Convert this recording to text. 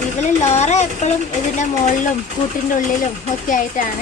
ഇവള് ലോറ എപ്പോഴും ഇതിന്റെ മുകളിലും കൂട്ടിന്റെ ഉള്ളിലും ഒക്കെ ആയിട്ടാണ്.